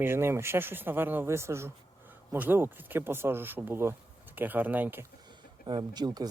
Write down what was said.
Між ними ще щось, напевно, висаджу. Можливо, квітки посаджу, щоб було таке гарненьке. Бджілки.